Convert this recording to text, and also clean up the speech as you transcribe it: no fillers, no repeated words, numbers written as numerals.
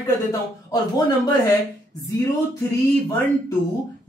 कर देता हूं और वो नंबर है 0312।